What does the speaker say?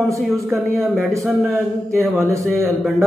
कौन सी यूज़ करनी है? मेडिसिन के हवाले से।